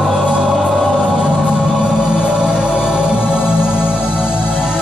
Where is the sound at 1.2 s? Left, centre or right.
Right.